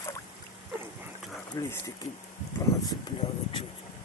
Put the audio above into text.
Так, листики понацепляли чуть.